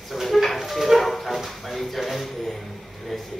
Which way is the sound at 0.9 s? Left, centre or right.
Centre.